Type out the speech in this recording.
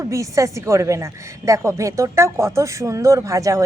বিশ্বাসই করবে না। দেখো ভেতরটাও কত সুন্দর ভাজা হয়ে।